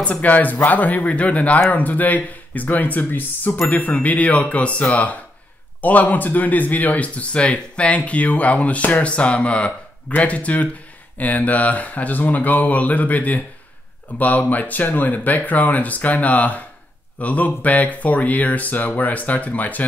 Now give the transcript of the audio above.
What's up guys, Rado here with Dirt and Iron. Today is going to be super different video because all I want to do in this video is to say thank you. I want to share some gratitude, and I just want to go a little bit about my channel in the background and just kind of look back 4 years where I started my channel.